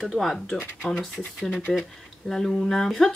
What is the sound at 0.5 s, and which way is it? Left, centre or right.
Speech, left.